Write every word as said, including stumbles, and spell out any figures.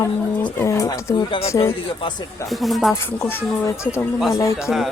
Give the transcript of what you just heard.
আম্মু এটাতে হচ্ছে এখানে বাসন কোসনও রয়েছে। তো আমরা মেলায়।